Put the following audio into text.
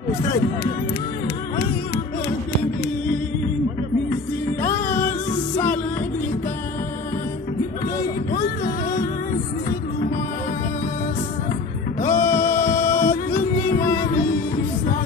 Straight.